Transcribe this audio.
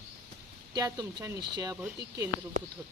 त्या तुमच्या निश्चयाभोवती केंद्रीभूत होतात.